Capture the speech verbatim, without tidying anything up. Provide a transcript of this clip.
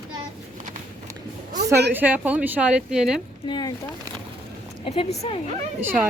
Sarı şey yapalım, işaretleyelim. Nerede? Efe bir saniye. İşaret.